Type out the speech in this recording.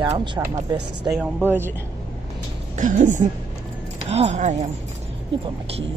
I'm trying my best to stay on budget. Because I am. Let me put my keys.